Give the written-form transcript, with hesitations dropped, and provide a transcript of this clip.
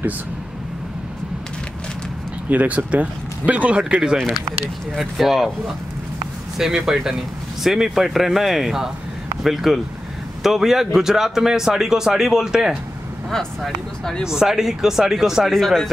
ये देख सकते हैं, बिल्कुल हटके डिजाइन है। ये देखिए, हटके वाह। सेमी पैठणी। सेमी पैटर्न है। हाँ। बिल्कुल। तो भैया गुजरात में साड़ी को साड़ी बोलते हैं? हाँ, साड़ी को साड़ी बोलते हैं। साड़ी को साड़ी ही बोलते।